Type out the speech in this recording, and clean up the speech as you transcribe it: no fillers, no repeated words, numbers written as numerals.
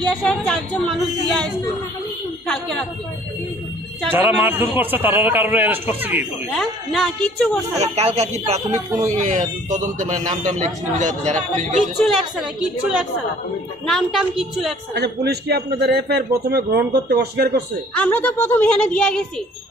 সাহেব চারজন মানুষ দিয়ে আসবে কালকে রাত্রে। যারা মারধর করছে তারা কারোর অ্যারেস্ট করছে কি পুলিশ? হ্যাঁ, না, কিচ্ছু করছে না। কালকা কি প্রাথমিক কোনো তদন্তে মানে নাম টাম লিখছেন ওই জায়গাতে যারা পুলিশ গেছে? কিচ্ছু লাগছে না, কিচ্ছু লাগছে না, নাম টাম কিচ্ছু লাগছে না। আচ্ছা, পুলিশ কি আপনাদের এফআইআর প্রথমে গ্রহণ করতে অস্বীকার করছে? আমরা তো প্রথম এখানে দিয়ে গেছি।